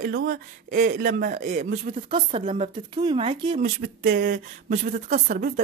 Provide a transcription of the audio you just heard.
اللي هو لما مش بتتكسر، لما بتتكوي معاكي مش بتتكسر، بيفضل.